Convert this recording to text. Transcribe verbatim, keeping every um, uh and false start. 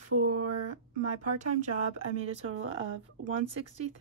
For my part-time job, I made a total of one sixty-three.